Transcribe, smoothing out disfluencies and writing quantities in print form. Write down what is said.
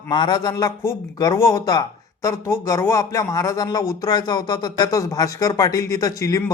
महाराजांना खूप गर्व होता, तर तो गर्व आपल्या महाराजांना उतरायचा होता. तर त्यातच भास्कर पाटील तिथं चिलीम.